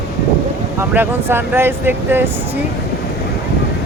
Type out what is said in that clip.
আমরা এখন সানরাইজ দেখতে এসেছি।